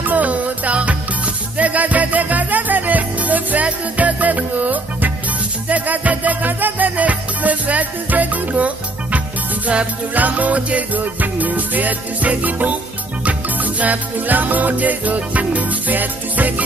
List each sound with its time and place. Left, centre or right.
0.0 s music: right